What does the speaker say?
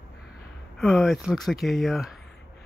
It looks like a